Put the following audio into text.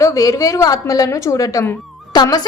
వేర్వేరు ఆత్మలను చూడటం. తమస.